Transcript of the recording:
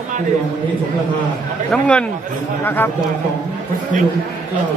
น้ำเงินนะครับ ของพัทลุงก็